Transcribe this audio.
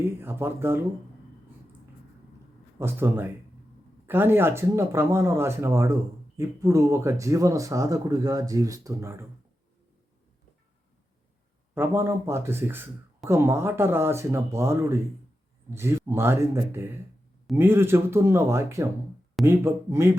అపార్థాలు వస్తున్నాయి. కానీ ఆ చిన్న ప్రమాణం రాసిన వాడు ఇప్పుడు ఒక జీవన సాధకుడిగా జీవిస్తున్నాడు. ప్రమాణం పార్ట్ 6. ఒక మాట రాసిన బాలుడి మారిందంటే మీరు చెబుతున్న వాక్యం మీ.